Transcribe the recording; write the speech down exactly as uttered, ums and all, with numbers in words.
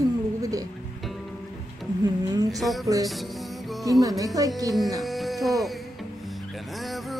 รู้ไปเด็ก อื้อหือโชคเลย กินเหมือนไม่เคยกินอ่ะ โชค And every